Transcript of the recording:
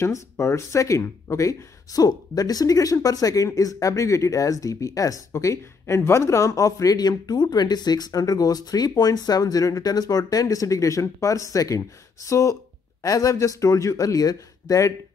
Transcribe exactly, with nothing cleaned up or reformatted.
Per second. Okay, so the disintegration per second is abbreviated as D P S. Okay, and one gram of radium two twenty-six undergoes three point seven zero into ten to the power ten disintegration per second. So as I've just told you earlier that